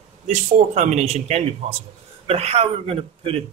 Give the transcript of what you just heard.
These four combination can be possible, but how we're going to put it